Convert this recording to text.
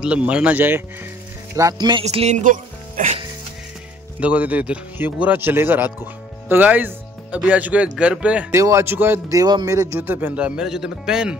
मतलब मर ना जाए रात में, इसलिए इनको देखो देखो इधर, ये पूरा चलेगा रात को। तो गाइज अभी आ चुके हैं घर पे, देवा आ चुका है। देवा मेरे जूते पहन रहा है, मेरे जूते मत पहन।